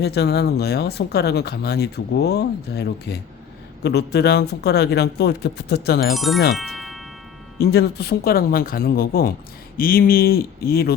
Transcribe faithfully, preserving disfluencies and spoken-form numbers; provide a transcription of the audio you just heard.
회전하는 거예요. 손가락을 가만히 두고, 자, 이렇게 그 로드랑 손가락이랑 또 이렇게 붙었잖아요. 그러면 이제는 또 손가락만 가는 거고, 이미 이